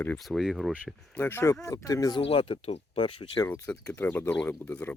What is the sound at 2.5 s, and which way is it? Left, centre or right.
Speech, left.